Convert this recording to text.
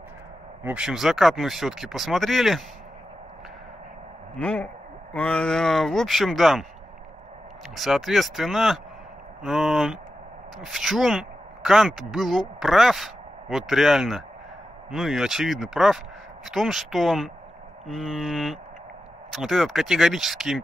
В общем, закат мы все-таки посмотрели. Ну, в общем, да. Соответственно, в чем Кант был прав, вот реально, ну и очевидно прав, в том, что вот этот категорический